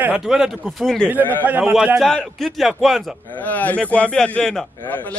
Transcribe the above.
Na tuende tukufunge. Na uacha kiti ya kwanza. Nimekuambia tena.